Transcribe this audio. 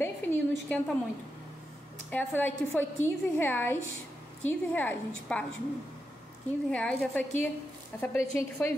Bem fininho, não esquenta muito. Essa daqui foi 15 reais. 15 reais, gente, pasme. 15 reais. Essa aqui, essa pretinha aqui foi